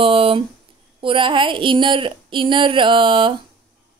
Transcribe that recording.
हो रहा है इनर।